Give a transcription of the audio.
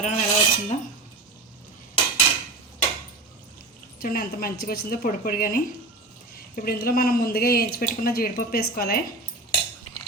ఎలా వచ్చిందో చూడండి, ఎంత మంచిగా వచ్చిందో పొడి పొడిగాని. ఇప్పుడు ఇందులో మనం ముందుగా వేయించి పెట్టుకున్న జీడిపప్పు వేసుకోవాలి.